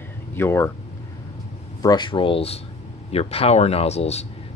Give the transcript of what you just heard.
Your brush rolls, your power nozzles.